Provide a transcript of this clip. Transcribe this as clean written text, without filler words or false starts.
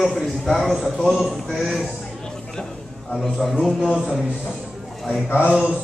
Felicitarlos a todos ustedes, a los alumnos, a mis ahijados.